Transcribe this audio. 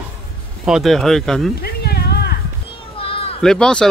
我哋去緊，你幫細。